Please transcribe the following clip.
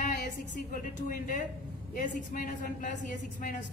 A6 equal to 2 into A6 minus 1 plus A6 minus.